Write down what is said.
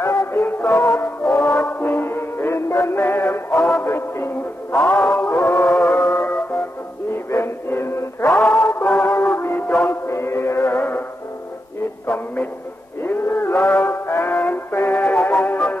Have been supporting in the name of the King's power. Even in trouble we don't fear. It commits in love and faith.